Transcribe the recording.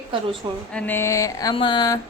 કરું છું. અને આમાં.